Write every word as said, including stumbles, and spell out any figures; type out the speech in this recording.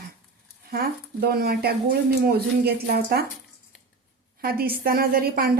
हा दोन वाट्या गूळ मी मोजून घेतला होता. हा दिसताना जरी पांढरा.